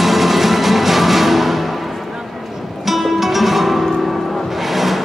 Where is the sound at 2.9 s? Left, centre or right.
Centre.